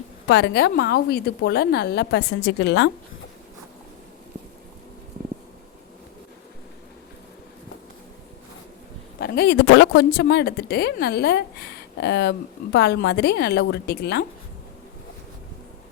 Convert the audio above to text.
பாருங்கள், மாவு இது போல் நல்லா பிசைஞ்சிக்கலாம். பாருங்கள், இது போல் கொஞ்சமாக எடுத்துகிட்டு நல்லா பால் மாதிரி நல்லா உருட்டிக்கலாம்.